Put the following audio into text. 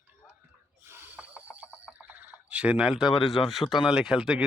সে নালিতাবাড়ি যখন সুতানালি খেলতে।